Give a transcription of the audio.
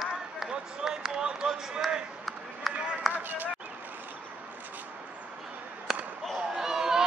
Good swing, boy, good swing.